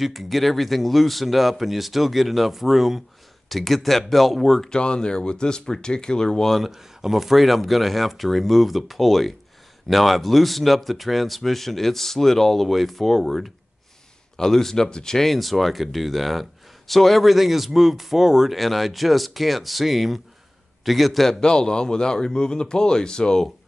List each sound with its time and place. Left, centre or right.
0.0 s speech: centre
4.6 s speech: centre
6.5 s speech: centre
21.4 s speech: centre